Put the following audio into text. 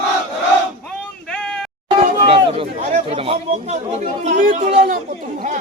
বন্দে। তুমি তুলো না।